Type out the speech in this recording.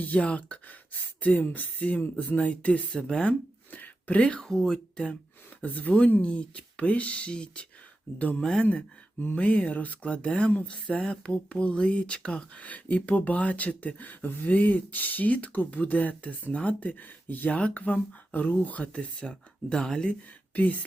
Як з цим всім знайти себе? Приходьте, дзвоніть, пишіть до мене, ми розкладемо все по поличках і побачите, ви чітко будете знати, як вам рухатися далі після.